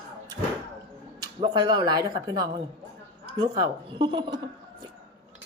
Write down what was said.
บ่ค่อยเว้าหลายเด้อค่ะพี่น้องมื้อนี้หิวข้าว